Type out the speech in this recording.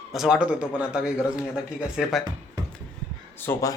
असं वाटत होतं, पण आता काही गरज नाही. आता ठीक आहे, सेफ आहे सोफा.